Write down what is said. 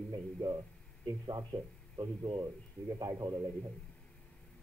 每一个 instruction 都去做10个 cycle 的 latency。